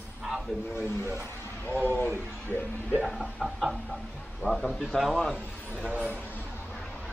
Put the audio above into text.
Half a million US. Holy shit. Yeah. Welcome to Taiwan.